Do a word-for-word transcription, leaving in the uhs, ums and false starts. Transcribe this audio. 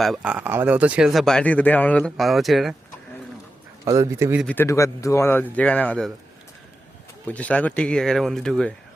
আমাদের অত ছেলে সব বাইরে থেকে দেখে আমরা হলো, আমাদের মতো ছেলেরা অত ভিতরে ভিতরে ঢুকা ঢুকা আমাদের যেখানে আমাদের পঞ্চাশ টাকা করে টিকিট এখানে মন্দির ঢুকে।